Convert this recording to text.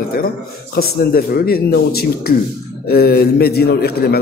القنيطره، خاصنا ندافعوا عليه لأنه تيمثل المدينة والاقليم.